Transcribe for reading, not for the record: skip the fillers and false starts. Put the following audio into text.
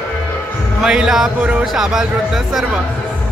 महिला, पुरुष, आबाल वृद्ध सर्व.